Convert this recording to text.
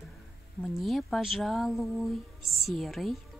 Мне, пожалуй, серый.